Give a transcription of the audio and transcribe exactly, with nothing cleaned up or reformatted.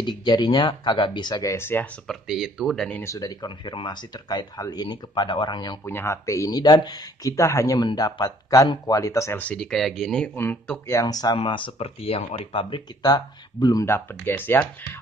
Sidik jarinya kagak bisa guys ya, seperti itu. Dan ini sudah dikonfirmasi terkait hal ini kepada orang yang punya H P ini, dan kita hanya mendapatkan kualitas L C D kayak gini. Untuk yang sama seperti yang ori pabrik kita belum dapat guys ya.